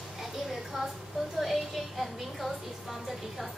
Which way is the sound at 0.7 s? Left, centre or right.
Centre.